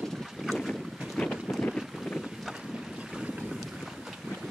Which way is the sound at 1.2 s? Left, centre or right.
Centre.